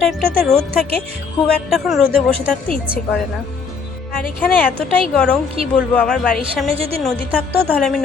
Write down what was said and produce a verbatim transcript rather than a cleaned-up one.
টাইমটাতে রোদ থাকে, খুব একটা এখন রোদে বসে থাকতে ইচ্ছে করে না। আর এখানে এতটাই গরম, কি বলবো, আমার বাড়ির সামনে যদি নদী থাকতো তাহলে আমি।